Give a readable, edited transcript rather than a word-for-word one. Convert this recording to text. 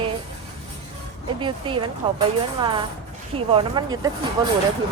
ไอ้บิวตี้มันเข้าไปอย้อนมาพี่บอกนะมันอยู่แต่พี่บ่รู้เด้อพี่